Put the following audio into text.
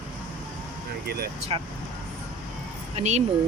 กินเลย ชัด อันนี้หมู